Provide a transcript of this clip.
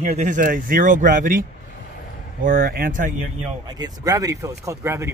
Here, this is a zero gravity or anti, you know, I guess gravity fill. It's called gravity.